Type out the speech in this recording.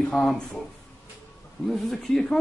Harmful. And this is a key.